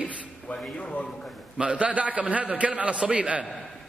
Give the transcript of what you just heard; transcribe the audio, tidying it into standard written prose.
وليه هو المكلف. ما دعك من هذا الكلام على الصبي الآن.